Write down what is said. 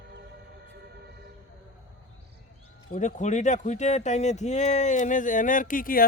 ওইটা খড়িটা খুঁটে টাইনে দিয়ে এনে এনে আর কি কি।